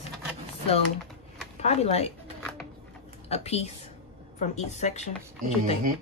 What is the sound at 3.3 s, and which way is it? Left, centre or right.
Speech, left.